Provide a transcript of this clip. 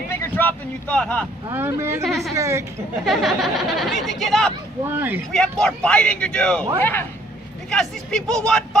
Bigger drop than you thought, huh? I made a mistake. We need to get up. Why? We have more fighting to do. What? Yeah. Because these people want